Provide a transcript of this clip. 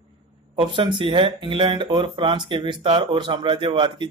Option C है England और France के विस्तार और साम्राज्यवाद की।